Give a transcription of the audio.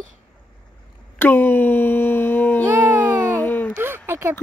Go! Yay! I can.